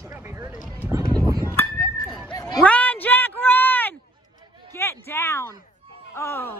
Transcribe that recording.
Run, Jack, run! Get down. Oh.